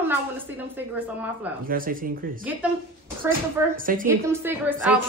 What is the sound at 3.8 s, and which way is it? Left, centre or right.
Speech, right.